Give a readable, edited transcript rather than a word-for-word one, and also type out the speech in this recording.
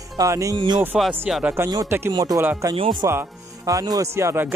Niŋ ɲoo faa siyaata, ka ɲoo taki motoo la, ka ɲoo faa, niŋ wo siyaata.